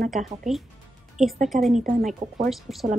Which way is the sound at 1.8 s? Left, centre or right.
Right.